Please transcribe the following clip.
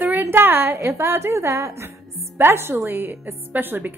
And die if I do that. Especially because